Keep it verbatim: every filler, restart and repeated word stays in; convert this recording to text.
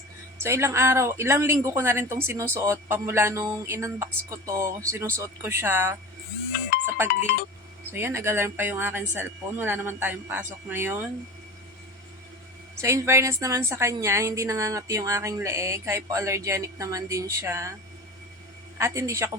So, ilang araw, ilang linggo ko na rin tong sinusuot. Pamula nung in-unbox ko to, sinusuot ko siya sa pagligo. So, yan, nag-alarm pa yung aking cellphone. Wala naman tayong pasok ngayon. So, in fairness naman sa kanya, hindi nangangati yung aking leeg. Hypoallergenic naman din siya. At hindi siya.